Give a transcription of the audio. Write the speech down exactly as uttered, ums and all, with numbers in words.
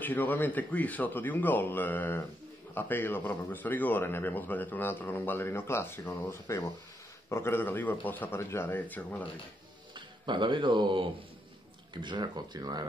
Nuovamente qui sotto di un gol, eh, a pelo proprio questo rigore, ne abbiamo sbagliato un altro con un ballerino classico, non lo sapevo, però credo che la Juve possa pareggiare. Ezio, come la vedi? Ma la vedo che bisogna continuare.